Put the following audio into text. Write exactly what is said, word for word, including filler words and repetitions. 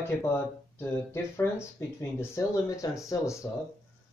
About the difference between the sell limit and sell stop.